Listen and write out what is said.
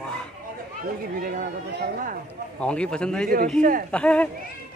আমাকে পছন্দ হয়েছে দেখি।